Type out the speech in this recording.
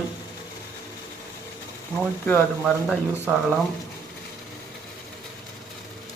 நோய்க்கு அது மருந்தாக யூஸ் ஆகலாம்.